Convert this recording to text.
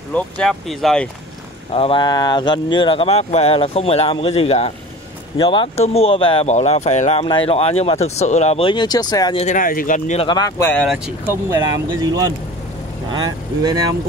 Lốp dép thì dày và gần như là các bác về là không phải làm một cái gì cả. Nhiều bác cứ mua về bảo là phải làm này nọ, nhưng mà thực sự là với những chiếc xe như thế này thì gần như là các bác về là chỉ không phải làm cái gì luôn. Đấy, vì bên em.